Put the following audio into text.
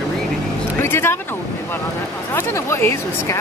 Read it easily. We did have an ordinary one on it. I don't know what it is with Scout.